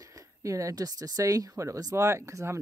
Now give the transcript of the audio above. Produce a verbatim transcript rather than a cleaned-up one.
you know, just to see what it was like, because I haven't